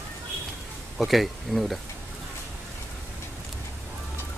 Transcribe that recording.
Oke, ini udah.